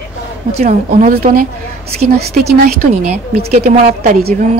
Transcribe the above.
もちろんおのずとね、素敵な人にね、見つけてもらったり、自分